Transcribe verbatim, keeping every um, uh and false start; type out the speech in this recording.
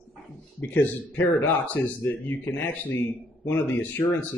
Because the paradox is that you can actually, one of the assurances